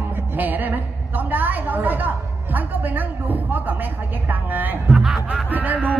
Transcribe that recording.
แห่ได้ไหม ซ้อมได้ซ้อมได้ก็ฉันก็ไปนั่งดูพ่อกับแม่เขาเย็กตังไง ไปนั่งดู